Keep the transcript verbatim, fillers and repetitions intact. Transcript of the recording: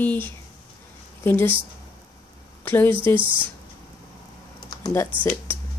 You can just close this and that's it.